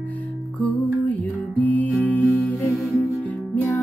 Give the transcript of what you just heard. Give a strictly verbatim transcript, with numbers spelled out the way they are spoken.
Cu iubire.